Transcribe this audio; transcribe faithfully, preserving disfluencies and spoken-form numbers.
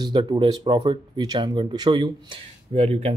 This is the two days profit which I am going to show you, where you can.